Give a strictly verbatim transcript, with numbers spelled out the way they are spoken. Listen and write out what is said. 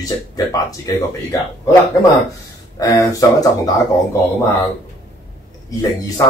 席嘅八字嘅一個比較。好啦，咁啊誒上一集同大家講過，咁啊二零二三。